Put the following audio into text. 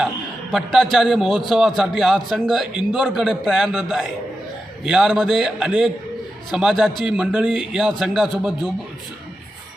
पट्टाचार्य महोत्सवासाठी हा संघ इंदोरकडे प्रयाणरत आहे. बिहारमध्ये अनेक समाजाची मंडळी या संघासोबत.